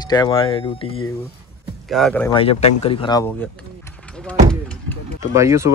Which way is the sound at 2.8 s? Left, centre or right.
Centre.